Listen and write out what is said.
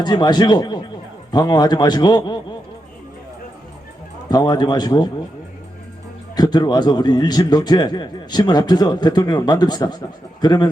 마시고, 방황하지 마시고, 방황하지 마시고 곁으로 와서 우리 일심동체 힘을 합쳐서 대통령을 만듭시다. 그러면.